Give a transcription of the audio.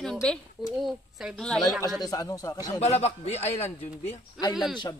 Yun, be? Oo, service. Malayo kasi tayo sa ano, sa kasi Ang Balabac, B, island yun, B. Island siya.